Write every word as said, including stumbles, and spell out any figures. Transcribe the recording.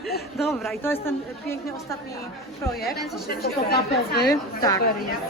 Dobra, i to jest ten piękny ostatni projekt pop-upowy. Tak.